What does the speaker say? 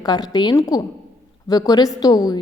Картинку, використовуючи.